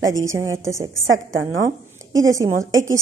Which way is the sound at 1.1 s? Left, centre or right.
Right.